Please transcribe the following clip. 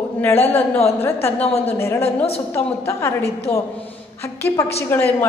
ನೆಳಲನ್ನು, ಅಂದರೆ ತನ್ನ ಒಂದು ನೆರಳನ್ನು ಸುತ್ತಮುತ್ತ ಹರಡಿತ್ತು. ಹಕ್ಕಿ ಪಕ್ಷಿಗಳೇನು.